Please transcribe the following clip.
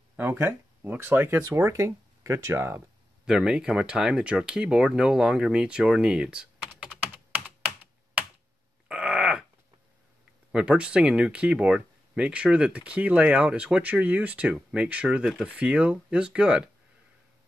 Okay, looks like it's working. Good job. There may come a time that your keyboard no longer meets your needs. When purchasing a new keyboard, make sure that the key layout is what you're used to. Make sure that the feel is good.